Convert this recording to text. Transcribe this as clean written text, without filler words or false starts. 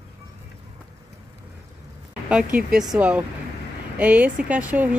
Aqui, pessoal, é esse cachorrinho.